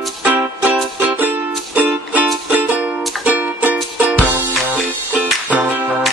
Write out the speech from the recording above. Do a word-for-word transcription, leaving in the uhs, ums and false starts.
(no speech)